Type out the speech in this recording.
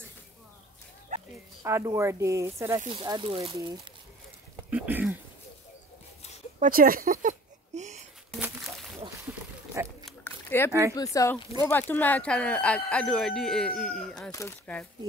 Adore Day. So that is Adore Day. Watch it. Yeah, people, so go back to my channel at Adore DAEE and subscribe.